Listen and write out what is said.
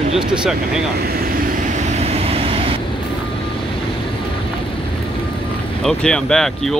In just a second, hang on. Okay, I'm back. You